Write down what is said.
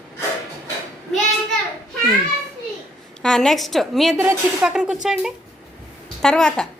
Next మీ ఇద్దరు వచ్చి ఇటు పక్కన కూర్చోండి. తర్వాత.